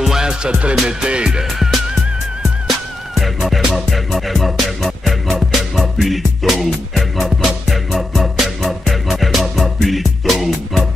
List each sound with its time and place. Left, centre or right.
0.0 s music: centre
0.3 s music: right
3.2 s music: centre